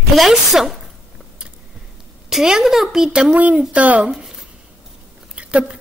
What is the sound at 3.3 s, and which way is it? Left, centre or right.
Speech, right.